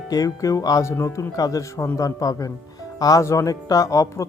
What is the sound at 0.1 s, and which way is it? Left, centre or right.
Speech, left.